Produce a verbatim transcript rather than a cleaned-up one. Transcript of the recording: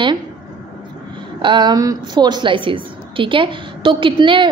हैं four slices, ठीक है। तो कितने।